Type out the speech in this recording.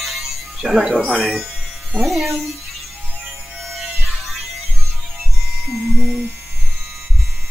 Gentle, honey. I am.